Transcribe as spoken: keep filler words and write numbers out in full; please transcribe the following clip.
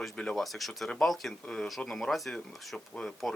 Біля вас. Якщо це рибалки, е, в жодному разі, щоб е, поруч.